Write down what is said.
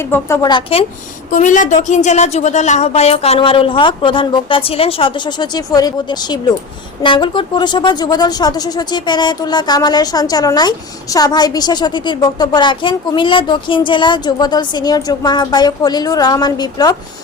বক্তব্য রাখেন কুমিল্লা দক্ষিণ জেলা যুবদল আহ্বায়ক আনোয়ারুল হক। প্রধান বক্তা ছিলেন সদস্য সচিব ফরিদ উদ্দিন শিবলু। নাঙ্গলকোট পৌরসভা যুবদল সদস্য সচিব এনায়েতুল্লাহ কামালের সঞ্চালনায় সভায় বিশেষ অতিথির বক্তব্য রাখেন কুমিল্লা দক্ষিণ জেলা যুবদল সিনিয়র যুগ্ম আহ্বায়ক খলিলুর রহমান বিপ্লব।